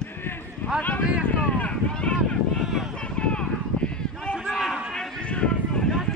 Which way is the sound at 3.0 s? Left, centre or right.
Centre.